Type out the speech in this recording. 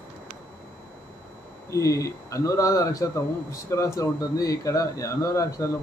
ఈ అనురాధ నక్షత్రం వృశ్చిక రాశిలో ఉంటుంది. ఇక్కడ ఈ అనురాధ నక్షత్రంలో.